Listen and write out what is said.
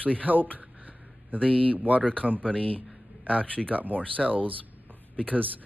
Actually helped the water company actually got more sales because